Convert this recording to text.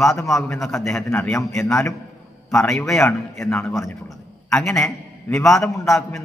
വിവാദമാകുമെന്നൊക്കെ അദ്ദേഹത്തിന് അറിയാം, എന്നാലും പറയുകയാണ് എന്നാണ് പറഞ്ഞിട്ടുള്ളത്. അങ്ങനെ വിവാദമുണ്ടാക്കുമെന്ന്.